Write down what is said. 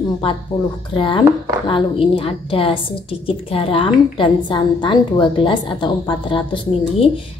40 gram. Lalu ini ada sedikit garam dan santan 2 gelas atau 400 ml.